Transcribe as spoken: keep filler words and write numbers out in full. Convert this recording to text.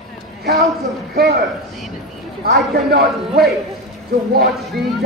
Count of Curves. I cannot wait to watch these.